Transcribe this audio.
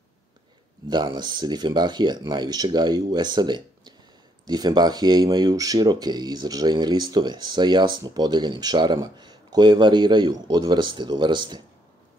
Danas se Difenbahija najviše gaji u SAD. Difenbahije imaju široke i izražajne listove sa jasno podeljenim šarama koje variraju od vrste do vrste.